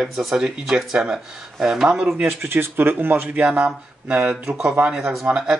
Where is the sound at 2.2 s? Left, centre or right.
Right.